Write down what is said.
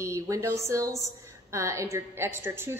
Windowsills and your extra